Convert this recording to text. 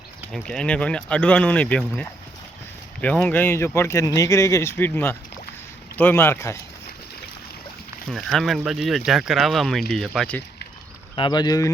કેમ કે એને કોઈને અડવાનું નહીં ભેહુંને. ભેહું ગઈ જો પડખે નીકળી ગઈ સ્પીડમાં તોય માર ખાય. ને સામેની બાજુ જો ઝાકર આવવા માંડી છે પાછી, આ બાજુ એવી.